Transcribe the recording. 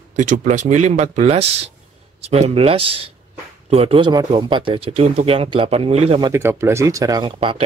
17 mili, 14, 19, 22 sama 24 ya. Jadi untuk yang 8 mili sama 13 ini jarang kepake.